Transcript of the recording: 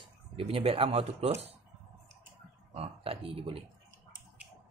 Dia punya belt arm auto close. Ah, tadi dia boleh.